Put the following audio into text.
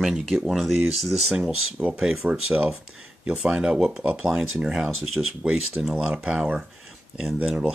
You get one of these, this thing will pay for itself. You'll find out what appliance in your house is just wasting a lot of power, and then it'll